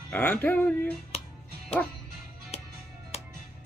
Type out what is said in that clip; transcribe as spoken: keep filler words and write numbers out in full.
I'm telling you. Ah.